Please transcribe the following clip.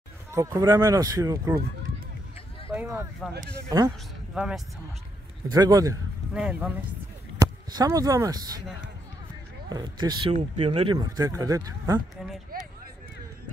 Koliko vremena si u klubu? Pa ima 2 meseca. A? 2 meseca možda. 2 godine? Ne, 2 meseca. Samo 2 meseca? Da. A ti si u Pionirima, gde, kadeti? A? Pioniri.